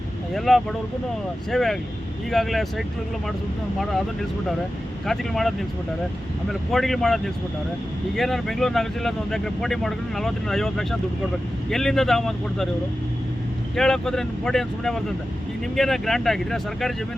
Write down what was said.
ಎಲ್ಲ ಬಡವ್ರಿಗೂ ಸೇವೆ ಆಗಲಿ. ಈಗಾಗಲೇ ಸೈಟ್ಗಳು ಮಾಡಿಸ್ಬಿಟ್ಟು ಅದು ನಿಲ್ಲಿಸ್ಬಿಟ್ಟವ್ರೆ, ಖಾತೆಗಳು ಮಾಡೋದು ನಿಲ್ಲಿಸ್ಬಿಟ್ಟವ್ರೆ, ಆಮೇಲೆ ಪೋಡಿಗಳು ಮಾಡೋದು ನಿಲ್ಲಿಸ್ಬಿಟ್ಟವ್ರೆ. ಈಗ ಏನಾದ್ರು ಬೆಂಗಳೂರು ನಗರ ಜಿಲ್ಲೆದ 1 ಎಕರೆ ಪೋಡಿ ಮಾಡಿದ್ರೆ 40ರಿಂದ 50 ಲಕ್ಷ ದುಡ್ಡು ಕೊಡ್ಬೇಕು. ಎಲ್ಲಿಂದ ತಗೊಂಬಂದು ಕೊಡ್ತಾರೆ ಇವರು? ಕೇಳಕ್ಕೆ ಹೋದ್ರೆ ನಿಮ್ಮ ಪೋಡಿ ಅಂತ ಸುಮ್ಮನೆ ಬರ್ತಂತೆ. ಈಗ ನಿಮ್ಗೇನೋ ಗ್ರಾಂಟ್ ಆಗಿದ್ರೆ ಸರ್ಕಾರಿ ಜಮೀನು.